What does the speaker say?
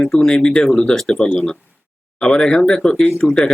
Two নেই বিধায় হলুদ আসতে পারলো না। আবার এখানে দেখো এই টুটা।